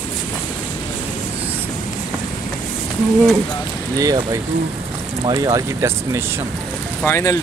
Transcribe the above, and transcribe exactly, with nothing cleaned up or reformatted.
ये है भाई हमारी आज की डेस्टिनेशन। फाइनल।